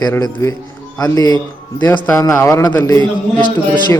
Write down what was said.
ತೆರಳಿದ್ವಿ. ಅಲ್ಲಿ ದೇವಸ್ಥಾನ ಆವರಣದಲ್ಲಿ ಎಷ್ಟು ದೃಶ್ಯ.